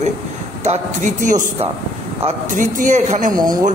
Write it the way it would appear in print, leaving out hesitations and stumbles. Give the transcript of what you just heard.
তার তৃতীয় স্থান, আর তৃতীয় এখানে মঙ্গল।